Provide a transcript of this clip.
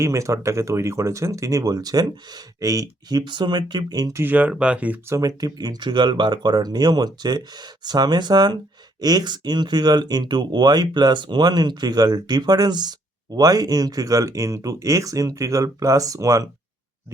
মেথডটাকে তৈরি করেছেন। তিনি বলছেন এই হিপসোমেট্রিক ইন্টিজার বা হিপসোমেট্রিক ইন্টিগ্রাল বার করার নিয়ম হচ্ছে summation x integral into y plus one integral difference y integral into x integral plus one।